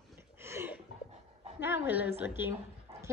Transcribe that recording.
Now Willow's looking.